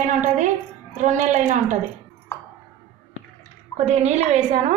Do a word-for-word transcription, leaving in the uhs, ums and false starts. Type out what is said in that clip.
అయినా ఉంటుంది, రెండు నెలలు అయినా ఉంటుంది. కొద్దిగా నీళ్ళు వేసాను.